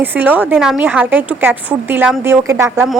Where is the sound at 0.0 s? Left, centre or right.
Centre.